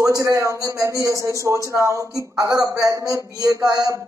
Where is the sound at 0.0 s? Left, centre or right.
Right.